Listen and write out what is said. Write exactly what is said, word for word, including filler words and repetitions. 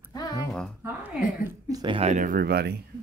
Hi. Hello. Hi. Say hi to everybody.